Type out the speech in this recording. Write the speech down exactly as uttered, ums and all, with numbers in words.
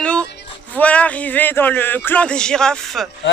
Nous voilà arrivés dans le clan des girafes.